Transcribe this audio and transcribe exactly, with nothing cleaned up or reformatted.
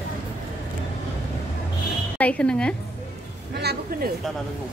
लायखो नोङो? मा लाबोखोनो?